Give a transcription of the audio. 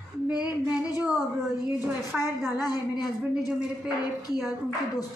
मैंने जो ये जो FIR डाला है, मेरे हस्बैंड ने जो मेरे पे रेप किया उनके दोस्तों।